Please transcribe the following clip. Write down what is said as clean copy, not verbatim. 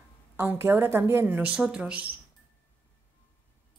Aunque ahora también nosotros.